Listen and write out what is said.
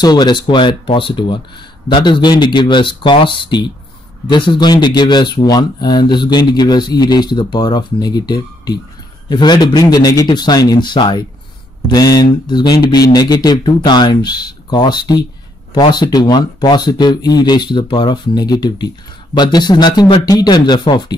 Over s squared positive 1. That is going to give us cos t. This is going to give us 1, and this is going to give us e raised to the power of negative t. If I were to bring the negative sign inside, then this is going to be negative 2 times cos t, positive 1, positive e raised to the power of negative t. But this is nothing but t times f of t.